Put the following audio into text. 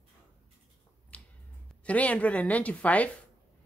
395.